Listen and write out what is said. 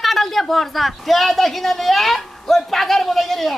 কাঁঠাল দিয়ে ভর যা। তে দেখি না নিয়ে ওই পাকার মধ্যে গেলে।